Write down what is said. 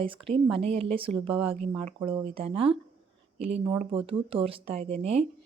Ice cream ಮನೆಯಲ್ಲೇ ಸುಲಭವಾಗಿ ಮಾಡ್ಕೊಳ್ಳೋ ವಿಧಾನ ಇಲ್ಲಿ ನೋಡ್ಬೋದು, ತೋರಿಸ್ತಾ ಇದ್ದೇನೆ.